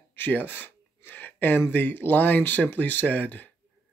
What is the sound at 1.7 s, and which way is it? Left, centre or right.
Speech, left.